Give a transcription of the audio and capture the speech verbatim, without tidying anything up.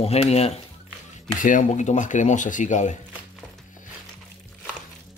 Homogénea y sea un poquito más cremosa si cabe.